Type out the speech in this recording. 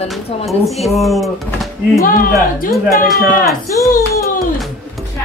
ओहो, यी लुगा, लुगा रहेछ। सुज।